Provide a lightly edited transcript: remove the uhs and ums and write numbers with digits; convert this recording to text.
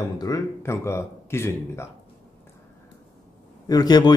다이아몬드를 평가 기준입니다. 이렇게.